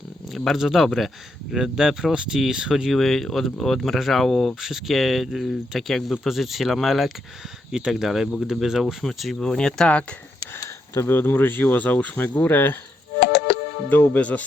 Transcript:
Bardzo dobre, że defrost i schodziły, odmrażało wszystkie tak jakby pozycje lamelek i tak dalej, bo gdyby załóżmy coś było nie tak, to by odmroziło załóżmy górę, dół by został.